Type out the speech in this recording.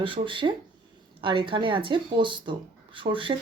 সর্ষে, আর এখানে আছে পোস্ত। সর্ষে।